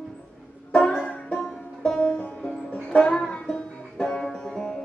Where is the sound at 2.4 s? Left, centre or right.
Centre.